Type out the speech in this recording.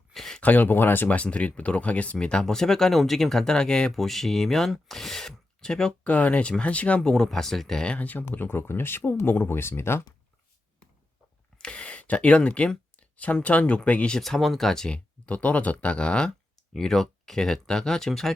가격을 보고 하나씩 말씀드리도록 하겠습니다. 뭐 새벽간의 움직임 간단하게 보시면 새벽간에 지금 1시간 봉으로 봤을 때 1시간 봉 좀 그렇군요. 15분 봉으로 보겠습니다. 자, 이런 느낌 3623원까지 또 떨어졌다가 이렇게 됐다가 지금